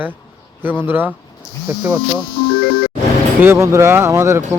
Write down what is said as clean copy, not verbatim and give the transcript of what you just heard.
প্রিয় বন্ধুরা, দেখতে পাচ্ছ। প্রিয় বন্ধুরা, আমাদের।